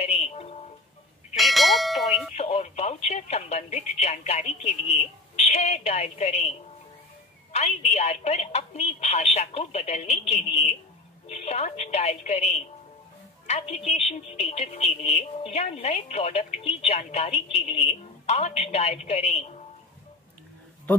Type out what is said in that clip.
करें। Reward points और voucher संबंधित जानकारी के लिए 6 डायल करें। IVR पर अपनी भाषा को बदलने के लिए 7 डायल करें। एप्लीकेशन स्टेटस के लिए या नए प्रोडक्ट की जानकारी के लिए 8 डायल करें। तो।